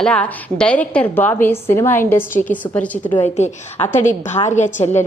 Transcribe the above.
అలా director Bobby cinema ఇండస్ట్రీకి సుపరిచితుడు అయితే అతడి భార్య చెల్లెలు.